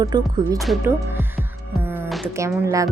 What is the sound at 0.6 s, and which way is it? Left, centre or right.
Music, centre.